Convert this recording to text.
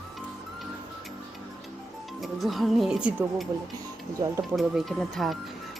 জল নিয়েছি দেবো বলে, জলটা পড়ে দেবো, এখানে থাক।